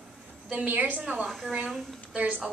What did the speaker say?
The mirrors in the locker room, there's a